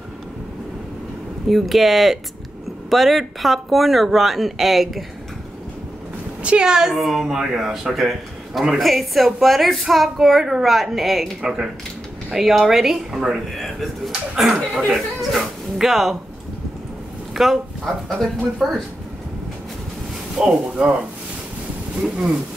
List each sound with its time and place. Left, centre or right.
1.5 s a woman's voice: centre
6.6 s a woman's voice: centre
11.4 s speech: centre
12.4 s speech: centre
13.6 s a woman's voice: centre
14.3 s speech: centre
17.3 s speech: centre
18.0 s speech: centre
20.3 s speech: right